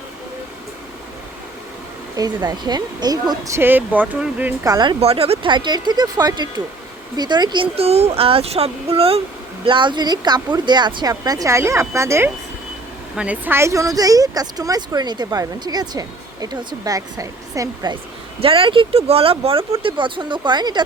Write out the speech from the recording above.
এই যে দেখেন, এই হচ্ছে bottle green colour, body হবে 38 থেকে 42। ভিতরে কিন্তু সবগুলো ব্লাউজেরই কাপড় দেওয়া আছে, আপনারা চাইলে আপনাদের মানে সাইজ অনুযায়ী কাস্টমাইজ করে নিতে পারবেন, ঠিক আছে? এটা হচ্ছে back side, same price. যারা আর কি একটু গলা বড় পড়তে পছন্দ করেন, এটা।